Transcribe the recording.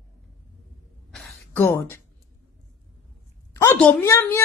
God. Ọ do mianmian.